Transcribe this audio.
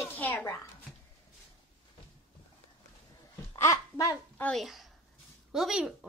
The camera. Oh yeah. We'll be.